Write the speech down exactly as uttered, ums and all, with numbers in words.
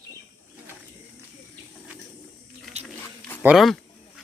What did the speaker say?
Param.